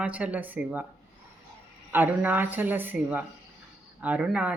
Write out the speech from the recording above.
Arunachal Shiva, Arunachal Shiva, Aruna.